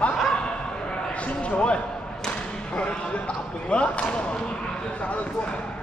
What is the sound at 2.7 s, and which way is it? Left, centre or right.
Speech, left.